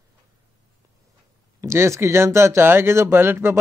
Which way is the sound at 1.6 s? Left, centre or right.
Right.